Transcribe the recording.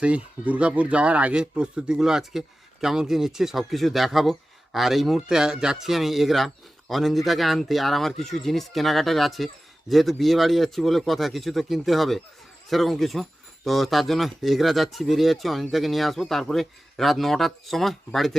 সেই দুর্গাপুর যাওয়ার আগে প্রস্তুতিগুলো আজকে কেমন কি নিচ্ছি সব কিছু দেখাবো। আর এই মুহূর্তে যাচ্ছি আমি এগরা অনিন্দিতাকে আনতে। আর আমার কিছু জিনিস কেনাকাটার আছে, যেহেতু বিয়ে বাড়ি যাচ্ছি বলে কথা, কিছু তো কিনতে হবে সেরকম কিছু, তো তার জন্য এগরা যাচ্ছি, বেরিয়ে যাচ্ছি, অনিন্দিতাকে নিয়ে আসবো। তারপরে রাত 9টার সময় বাড়ি থেকে।